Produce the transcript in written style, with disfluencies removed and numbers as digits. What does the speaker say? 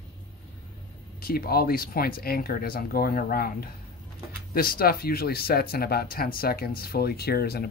Keep all these points anchored as I'm going around. This stuff usually sets in about 10 seconds, fully cures in